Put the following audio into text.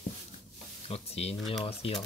我剪咗個絲。